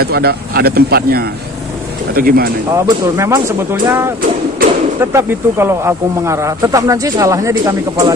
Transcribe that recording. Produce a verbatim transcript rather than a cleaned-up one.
Itu ada ada tempatnya atau gimana? Uh, betul, memang sebetulnya tetap itu kalau aku mengarah, tetap nanti salahnya di kami kepala.